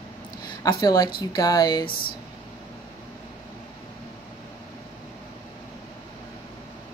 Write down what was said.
I feel like you guys